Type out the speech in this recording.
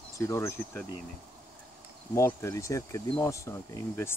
Sui loro cittadini. Molte ricerche dimostrano che investire